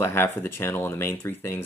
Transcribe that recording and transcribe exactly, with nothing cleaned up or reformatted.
I have for the channel and the main three things.